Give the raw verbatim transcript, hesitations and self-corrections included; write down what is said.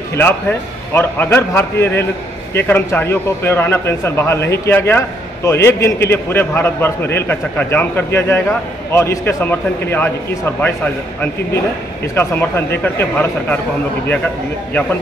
खिलाफ है और अगर भारतीय रेल के कर्मचारियों को पुराना पेंशन बहाल नहीं किया गया तो एक दिन के लिए पूरे भारतवर्ष में रेल का चक्का जाम कर दिया जाएगा। और इसके समर्थन के लिए आज इक्कीस और बाईस आज अंतिम दिन है। इसका समर्थन देकर के भारत सरकार को हम लोग ज्ञापन।